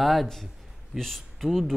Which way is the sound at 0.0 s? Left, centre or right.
Centre.